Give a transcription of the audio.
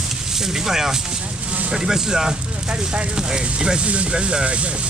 这个礼拜啊，这礼拜四啊，下礼拜日。哎，礼拜四跟礼拜日啊。